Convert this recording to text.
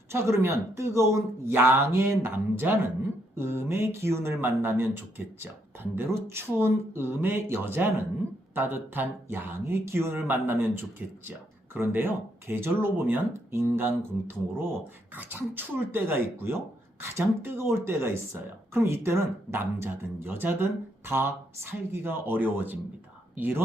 자, 그러면 뜨거운 양의 남자는 음의 기운을 만나면 좋겠죠. 반대로 추운 음의 여자는 따뜻한 양의 기운을 만나면 좋겠죠. 그런데요, 계절로 보면 인간 공통으로 가장 추울 때가 있고요, 가장 뜨거울 때가 있어요. 그럼 이때는 남자든 여자든 다 살기가 어려워집니다. 이런